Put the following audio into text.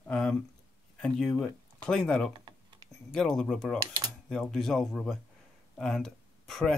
And you clean that up, get all the rubber off, the old dissolved rubber, and press.